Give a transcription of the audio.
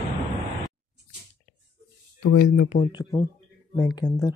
तो गाइस मैं पहुंच चुका हूँ बैंक के अंदर।